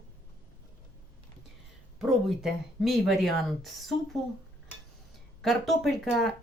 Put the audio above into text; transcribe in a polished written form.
Пробуйте мій варіант супу. Картопелька.